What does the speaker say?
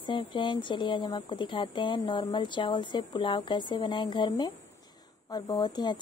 Friend, चलिए आज हम आपको दिखाते हैं नॉर्मल चावल से पुलाव कैसे बनाएं घर में और बहुत ही।